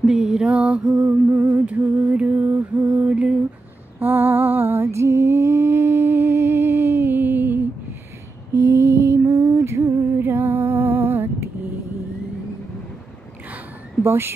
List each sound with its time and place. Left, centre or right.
0.0 s music: centre
1.3 s a sound: right
4.0 s a sound: right
8.5 s mantra: right
9.3 s music: right
10.1 s music: right
14.0 s speech: right